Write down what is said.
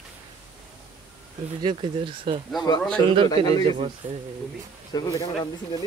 Video করে ধরছো সুন্দর করে যে বসে।